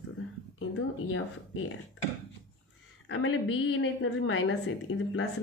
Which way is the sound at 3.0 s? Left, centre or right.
Left.